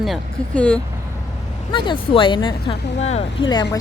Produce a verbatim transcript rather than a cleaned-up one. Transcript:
เนี่ยคือคือ น่าจะสวยนะคะ เพราะว่าพี่แรมก็